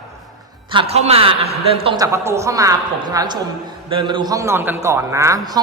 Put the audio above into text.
ถัดเข้ามาอ่ะเดินตรงจากประตูเข้ามาผมจะพาท่านผู้ชมเดินมาดูห้องนอนกันก่อนนะห้อง